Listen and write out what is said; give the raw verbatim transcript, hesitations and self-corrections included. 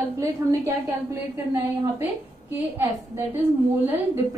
Calculate हमने क्या calculate करना है यहाँ पे? K F, that is molal.